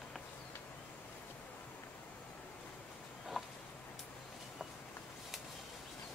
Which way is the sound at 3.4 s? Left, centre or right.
Centre.